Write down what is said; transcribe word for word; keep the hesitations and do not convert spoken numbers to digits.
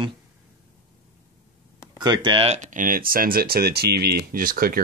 Click that and it sends it to the T V. You just click your